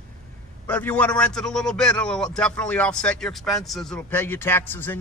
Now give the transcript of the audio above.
But if you want to rent it a little bit, it'll definitely offset your expenses. It'll pay your taxes and